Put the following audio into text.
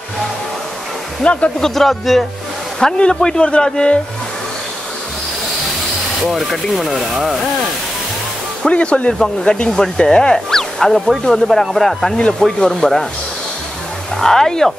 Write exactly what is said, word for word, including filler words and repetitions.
என்ன கத்து கத்துறா அது? தண்ணியில போயிட்டு வருதுடா அது. ஓ, ஒரு கட்டிங் பண்ணவரா? குளிக்க சொல்லியிருப்பாங்க கட்டிங் பண்ணிட்டு. அதில் போயிட்டு வந்து பாருங்க, அப்புறம் தண்ணியில் போயிட்டு வரும் பாரு. ஐயோ.